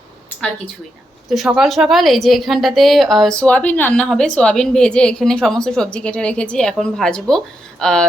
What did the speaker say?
আর কিছুই না। তো সকাল সকাল এই যে এখানটাতে সোয়াবিন রান্না হবে, সোয়াবিন ভেজে এখানে সমস্ত সবজি কেটে রেখেছি, এখন ভাজবো।